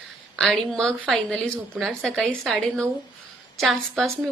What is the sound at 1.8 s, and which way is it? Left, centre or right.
A woman's voice, centre.